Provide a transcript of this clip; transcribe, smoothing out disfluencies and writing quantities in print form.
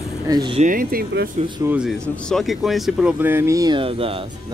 É gente em pra chuchus isso. Só que com esse probleminha da